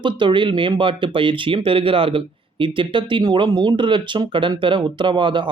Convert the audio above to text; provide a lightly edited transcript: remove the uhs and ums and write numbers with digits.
தொழில் மேம்பாட்டு பயிற்சியும் பெறுகிறார்கள். இத்திட்டத்தின் மூலம் 3 லட்சம் கடன் பெற உத்தரவாத.